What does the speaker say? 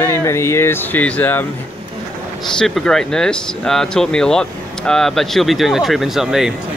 Many, many years. She's super great nurse, taught me a lot, but she'll be doing the treatments, not me.